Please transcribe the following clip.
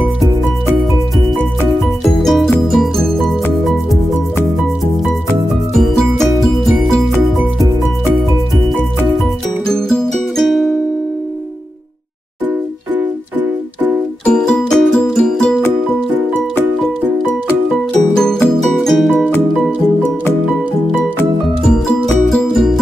(no speech)